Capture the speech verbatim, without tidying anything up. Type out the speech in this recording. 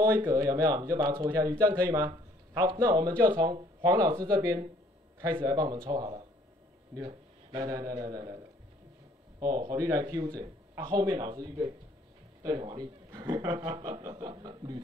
一格有没有？你就把它戳下去，这样可以吗？好，那我们就从黄老师这边开始来帮我们抽好了。你来来来来来来来，哦，予你来抽者，啊，后面老师预备，对，换你。